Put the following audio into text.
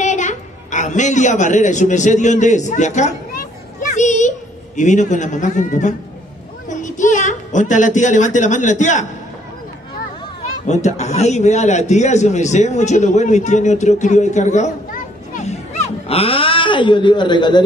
Barrera. Amelia Barrera. ¿Y su merced de dónde es? ¿De acá? Sí. ¿Y vino con la mamá, con el papá? Con mi tía. ¿Dónde está la tía? Levante la mano, la tía. ¿Dónde está? Ay, vea la tía, su merced, mucho lo bueno. ¿Y tiene otro crío ahí cargado? Ah, yo le iba a regalar.